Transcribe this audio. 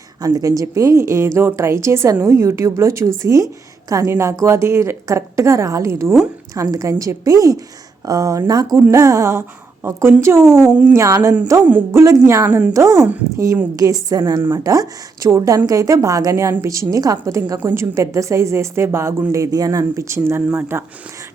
అందుకని చెప్పి ఏదో ట్రై చేశాను యూట్యూబ్లో చూసి, కానీ నాకు అది కరెక్ట్గా రాలేదు. అందుకని చెప్పి నాకున్న కొంచెం జ్ఞానంతో, ముగ్గుల జ్ఞానంతో ఈ ముగ్గు వేస్తాను అనమాట. చూడ్డానికైతే బాగానే అనిపించింది, కాకపోతే ఇంకా కొంచెం పెద్ద సైజ్ వేస్తే బాగుండేది అని అనిపించింది అనమాట.